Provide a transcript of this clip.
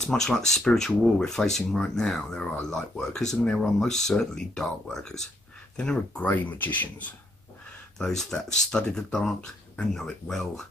It's much like the spiritual war we're facing right now. There are light workers and there are most certainly dark workers. Then there are grey magicians, those that have studied the dark and know it well.